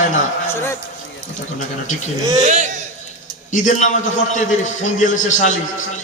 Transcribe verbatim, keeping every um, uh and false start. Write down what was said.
না। কথা কোনা কেন, ঠিক কিনা? ঈদের নামাজ পড়তে দেরি, ফোন দিয়ে লেছে শালি।